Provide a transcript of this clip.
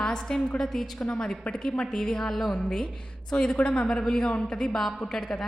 Last time కూడా తీర్చుకున్నాం, అది ఇప్పటికీ మా టీవీ హాల్లో ఉంది. సో ఇది కూడా మెమరబుల్గా ఉంటుంది, బాబు పుట్టాడు కదా.